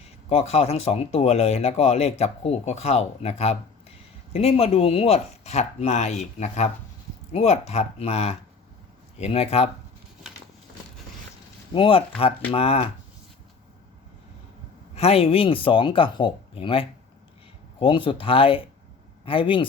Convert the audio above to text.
ก็เข้าทั้ง 2 ตัวเลย แล้วก็เลขจับคู่ก็เข้านะครับ ทีนี้มาดูงวดถัดมาอีกนะครับ งวดถัดมา เห็นไหมครับ งวดถัดมา ให้วิ่ง 2 กับ 6 เห็นไหมโค้งสุดท้ายให้วิ่ง